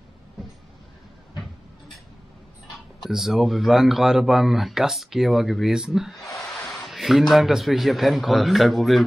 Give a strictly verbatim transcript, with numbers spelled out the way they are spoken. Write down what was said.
So, wir waren gerade beim Gastgeber gewesen. Vielen Dank, dass wir hier pennen konnten. Ach, kein Problem.